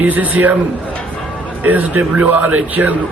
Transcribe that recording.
DCCM SWRHL।